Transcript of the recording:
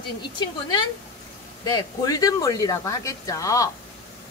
이 친구는 네, 골든몰리라고 하겠죠.